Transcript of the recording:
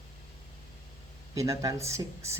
Pinatalsik.